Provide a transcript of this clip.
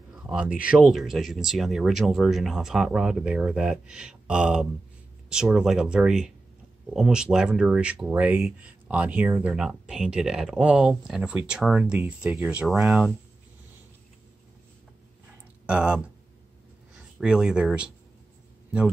On the shoulders, as you can see on the original version of Hot Rod, they are that sort of like a very almost lavenderish gray on here. They're not painted at all. And if we turn the figures around, really there's no